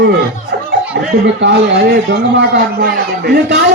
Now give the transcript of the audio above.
ముద్దు కాలు అదే దొంగ మాట అనుకోకండి. నీ కాలు.